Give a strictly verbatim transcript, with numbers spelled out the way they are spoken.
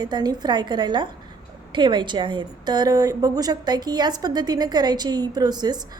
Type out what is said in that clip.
आणि फ्राय करायला ठेवायचे आहेत. तर बघू शकताय की याच पद्धतीने करायची ही प्रोसेस.